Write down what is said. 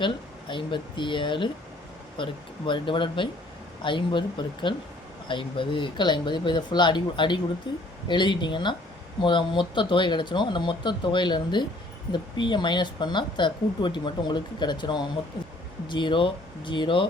57 divided by 50 பெருக்கல் 50 50. இப்போ இதை ஃபுல்லாக அடி அடி கொடுத்து எழுதிட்டிங்கன்னா மொத்த தொகை கிடச்சிரும். அந்த மொத்த தொகையிலேருந்து இந்த பியை மைனஸ் பண்ணால் கூட்டு வட்டி மட்டும் உங்களுக்கு கிடச்சிரும். மொத்தம் 0 0.